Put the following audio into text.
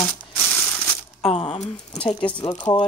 Take this little card.